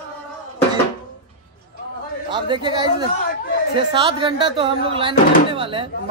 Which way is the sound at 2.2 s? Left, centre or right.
Centre.